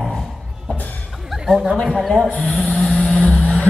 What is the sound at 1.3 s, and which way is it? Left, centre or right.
Chuckle, centre.